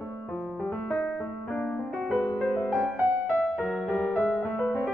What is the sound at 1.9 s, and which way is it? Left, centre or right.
Music, centre.